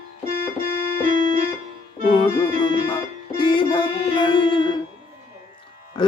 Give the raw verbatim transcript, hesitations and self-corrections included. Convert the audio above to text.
ഒഴുകുന്ന ദീപങ്ങൾ.